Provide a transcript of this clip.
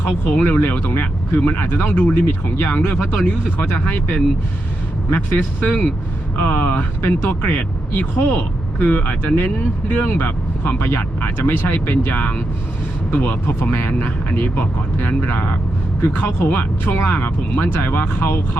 เข้าโค้งเร็วๆ ตรงเนี้ย คือมันอาจจะต้องดูlimit ของยางด้วย เพราะตัวนี้รู้สึกเขาจะให้เป็น Maxxis ซึ่ง เป็นตัวเกรด Eco คืออาจจะเน้นเรื่องแบบความประหยัดอาจจะไม่ใช่เป็นยาง ตัว performance นะ อันนี้บอกก่อนเพราะฉะนั้นเวลาคือเข้าโค้งอะช่วงล่างอะผมมั่นใจว่าเข้า